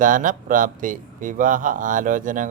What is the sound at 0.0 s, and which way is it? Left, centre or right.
Speech, right.